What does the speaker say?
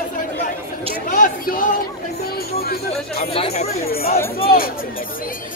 I might have to wait until next.